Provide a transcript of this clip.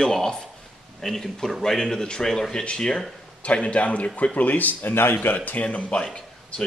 Off, and you can put it right into the trailer hitch here, tighten it down with your quick release, and now you've got a tandem bike. So